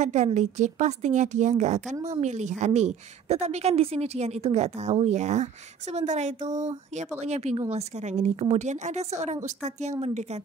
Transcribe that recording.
Dan licik, pastinya dia nggak akan memilih Hani. Tetapi kan di sini Dian itu nggak tahu ya. Sementara itu ya pokoknya bingung lah sekarang ini. Kemudian ada seorang ustadz yang mendekati.